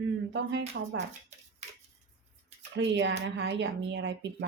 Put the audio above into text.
ต้องให้เขาแบบ เคลียร์นะคะ อย่ามีอะไรปิดบัง